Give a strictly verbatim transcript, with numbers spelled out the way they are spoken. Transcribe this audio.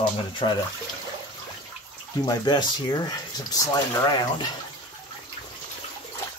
I'm gonna try to do my best here because I'm sliding around.